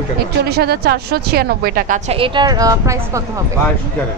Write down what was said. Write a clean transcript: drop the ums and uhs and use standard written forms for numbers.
41,496 টাকা। আচ্ছা, এটার প্রাইস কত হবে? 22 ক্যারেট।